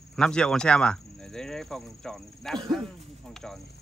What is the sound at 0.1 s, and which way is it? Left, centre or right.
Speech, centre.